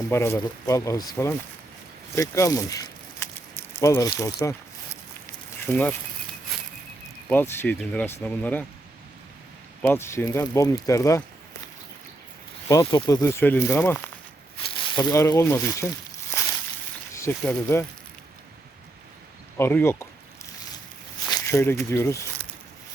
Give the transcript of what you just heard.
Baralar, bal arısı falan pek kalmamış. Bal arısı olsa şunlar bal çiçeği denir aslında bunlara. Bal çiçeğinden bol miktarda bal topladığı söylenir ama tabi arı olmadığı için çiçeklerde de arı yok. Şöyle gidiyoruz.